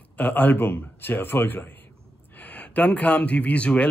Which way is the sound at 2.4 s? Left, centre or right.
Left.